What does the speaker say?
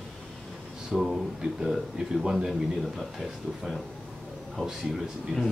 So if you want, then we need a blood test to find out how serious it is.